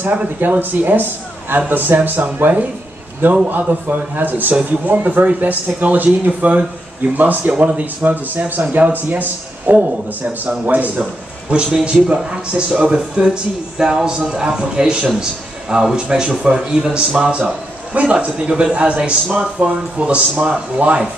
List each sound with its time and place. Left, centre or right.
0.4 s speech: right
11.8 s speech: centre
17.2 s speech: right